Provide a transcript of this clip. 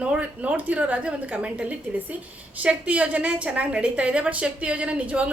ನೋಡ್ತಿರೋರಾದರೆ ಒಂದು ಕಮೆಂಟಲ್ಲಿ ತಿಳಿಸಿ. ಶಕ್ತಿ ಯೋಜನೆ ಚೆನ್ನಾಗಿ ನಡೀತಾ ಇದೆ. ಬಟ್ ಶಕ್ತಿ ಯೋಜನೆ ನಿಜವಾಗ್ಲೂ.